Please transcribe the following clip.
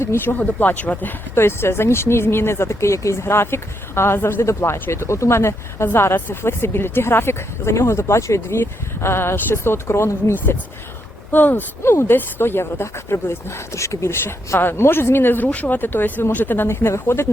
Нічого доплачувати. Тобто за нічні зміни, за такий якийсь графік завжди доплачують. От у мене зараз flexibility графік, за нього доплачують 2600 крон в місяць. Ну, десь 100 євро, так, приблизно, трошки більше. Можуть зміни зрушувати, тобто ви можете на них не виходити.